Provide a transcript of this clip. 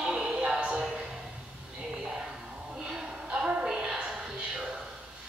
Maybe. I was like, maybe, I don't know. Yeah. Whatever, Raina, I'm pretty sure.